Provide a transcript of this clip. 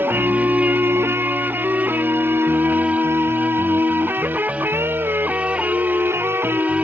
(no speech)